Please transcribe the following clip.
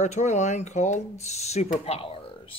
Toy line called Superpowers.